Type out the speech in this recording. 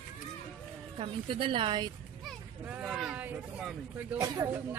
Come into the light. Bye. We're going home.